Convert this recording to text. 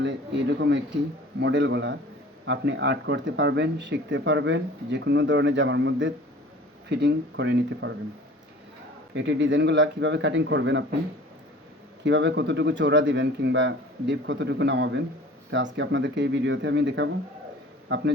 এরকম একটি মডেল গলা আপনি আর্ট করতে পারবেন, শিখতে পারবেন, যে কোনো ধরনের জামার মধ্যে ফিটিং করে নিতে পারবেন। এটি ডিজাইনগুলো কীভাবে কাটিং করবেন, আপনি কীভাবে কতটুকু চওড়া দিবেন কিংবা ডিপ কতটুকু নামাবেন, তো আজকে আপনাদেরকে এই ভিডিওতে আমি দেখাবো। আপনি।